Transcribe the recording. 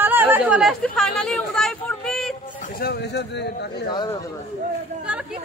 চলো এবার চলে এসেছি ফাইনালি উদয়পুর বিচ। চলো কি।